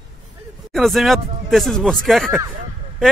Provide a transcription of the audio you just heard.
На земята, те се сблъскаха.